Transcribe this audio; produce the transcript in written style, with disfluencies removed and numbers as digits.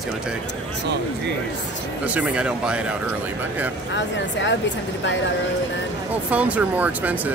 It's going to take. Oh, jeez. Assuming I don't buy it out early, but yeah. I was going to say, I would be tempted to buy it out early then. Well, phones are more expensive.